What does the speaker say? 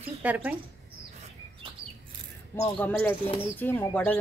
ତାର ପାଇଁ ମୁଁ ଗମଲାଟିଏ ନେଇଛି। ମୁଁ ବଡ଼।